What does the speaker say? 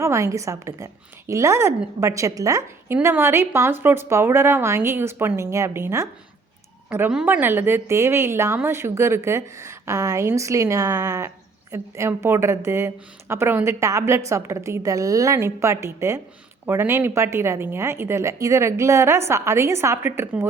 வாங்கி சாப்பிடுங்க. இல்லாத பட்சத்தில் இந்த மாதிரி பாம் ஸ்ப்ரவுட்ஸ் பவுடராக வாங்கி யூஸ் பண்ணீங்க அப்படின்னா ரொம்ப நல்லது. தேவையில்லாமல் சுகருக்கு இன்சுலின் போடுறது, அப்புறம் வந்து டேப்லெட் சாப்பிட்றது, இதெல்லாம் நிப்பாட்டிட்டு, உடனே நிப்பாட்டிடாதீங்க. இதை ரெகுலராக அதையும் சாப்பிட்டுட்டு இருக்கும்போது.